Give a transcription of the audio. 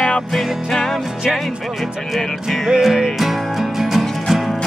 Now be the time to change, but it's a little too late.